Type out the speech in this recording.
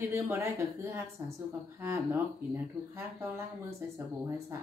ທີ່ລືມບໍ່ໄດ້ກໍຄືຮັກສາສຸຂະພາບເນາະ ກິນຫຍັງທຸກຄັ້ງຕ້ອງລ້າງມືໃສ່ສະບູໃຫ້ສະ